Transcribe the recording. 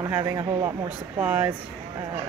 Having a whole lot more supplies.